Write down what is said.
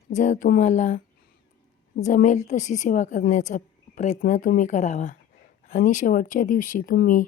जर तुम्हाला जमेल तशी सेवा करण्याचा प्रयत्न तुम्ही करावा आणि शेवटच्या दिवशी तुम्ही.